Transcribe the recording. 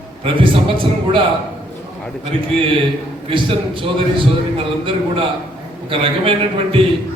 ప్రతి సంవత్సరం కూడా మరి క్రిస్టియన్ సోదరి సోదరి మనందరూ కూడా ఒక రకమైనటువంటి.